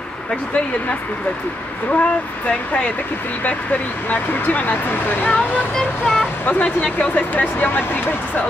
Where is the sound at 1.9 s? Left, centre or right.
Left.